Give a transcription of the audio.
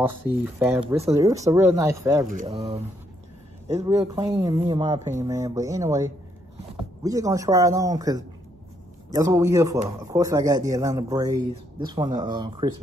Glossy fabric. It's a real nice fabric. It's real clean in me, in my opinion, man. But anyway, we just gonna try it on because that's what we here for. Of course, I got the Atlanta Braves. This one, Chris.